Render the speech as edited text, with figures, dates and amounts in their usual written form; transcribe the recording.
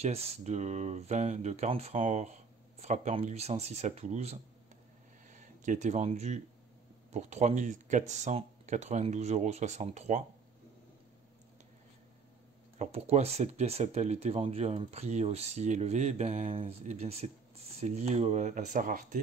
Pièce de 40 francs or frappée en 1806 à Toulouse, qui a été vendue pour 3492,63 €. Alors pourquoi cette pièce a-t-elle été vendue à un prix aussi élevé? Eh bien, c'est lié à sa rareté.